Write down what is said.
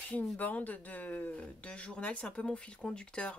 Puis une bande de journal, c'est un peu mon fil conducteur.